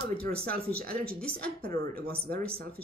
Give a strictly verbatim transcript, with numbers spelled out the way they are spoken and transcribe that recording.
With your selfish energy, this emperor was very selfish.